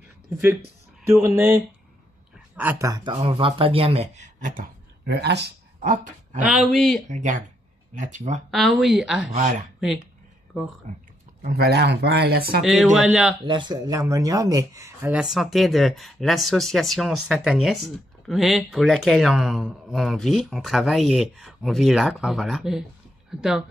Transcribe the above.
Tu fais tourner. Attends, attends, on voit pas bien, mais attends. Le H, hop. Alors, Ah oui. Regarde, là, tu vois. Ah oui, H. Voilà. Oui. D'accord. Donc voilà, on voit la santé Et de voilà. l'harmonium et à la santé de l'association Sainte-Agnès, Oui. pour laquelle on vit, on travaille et on vit là, quoi, voilà. Oui. Attends.